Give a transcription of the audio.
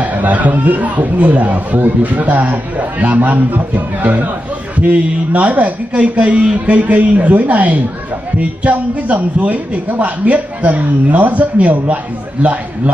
Và trông giữ cũng như là phù thì chúng ta làm ăn phát triển kinh tế. Thì nói về cái cây cây cây cây duối này thì trong cái dòng duối thì các bạn biết rằng nó rất nhiều loại.